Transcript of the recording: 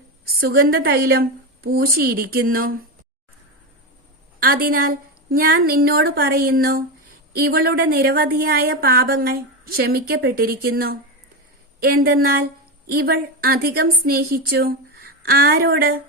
സുഗന്ധതൈലം പൂശിയിരിക്കുന്നു. അതിനാൽ ഞാൻ നിന്നോട് പറയുന്നു, ഇവളുടെ നിരവധിയായ പാപങ്ങൾ ക്ഷമിക്കപ്പെട്ടിരിക്കുന്നു. എന്തെന്നാൽ ഇവൾ അധികം സ്നേഹിച്ചു. ആരോട്?